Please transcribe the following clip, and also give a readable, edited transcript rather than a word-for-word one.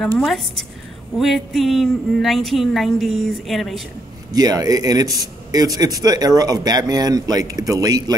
West with the 1990s animation. Yeah, and it's the era of Batman, like the late,